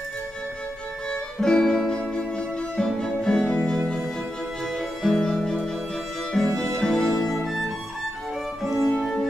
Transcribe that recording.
(no speech)